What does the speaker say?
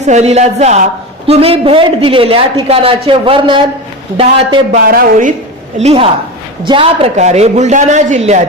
सहलीला जा. तुम्ही भेट दिलेल्या ठिकाणाचे वर्णन 10 ते 12 ओळीत लिहा. ज्या प्रकारे बुलढाणा जिल्ह्यात.